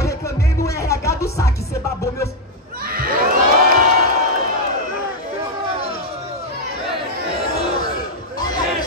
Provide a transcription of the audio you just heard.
Reclamei no RH do saque, cê babou meus...